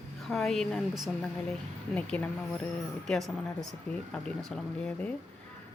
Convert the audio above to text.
Hi என் அன்பு சொந்தங்களே, இன்றைக்கி நம்ம ஒரு வித்தியாசமான ரெசிபி அப்படின்னு சொல்ல முடியாது.